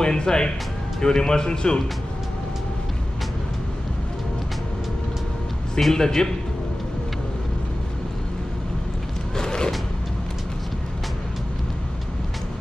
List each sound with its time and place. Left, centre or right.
0.0 s speech: centre
5.8 s a man's voice: centre
9.4 s a sound: centre